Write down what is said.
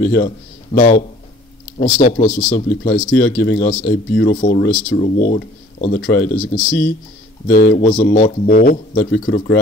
Here. Now, our stop loss was simply placed here, giving us a beautiful risk to reward on the trade. As you can see, there was a lot more that we could have grabbed.